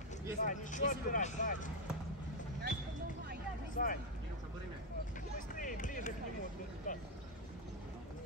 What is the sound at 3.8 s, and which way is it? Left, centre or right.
Speech, centre.